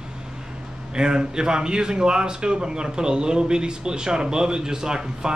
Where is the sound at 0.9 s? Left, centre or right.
Centre.